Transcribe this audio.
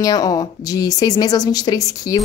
Ó, de 6 meses aos 23 quilos.